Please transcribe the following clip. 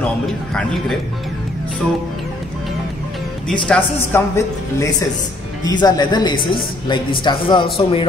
Normal handle grip. So these tassels come with laces. These are leather laces. Like these tassels are also made